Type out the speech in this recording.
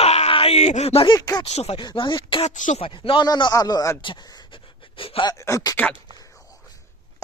Ma che cazzo fai? Ma che cazzo fai? No, no, no, allora, cioè, cazzo.